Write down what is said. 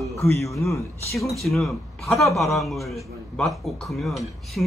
그 이유는 시금치는 바다 바람을 맞고 크면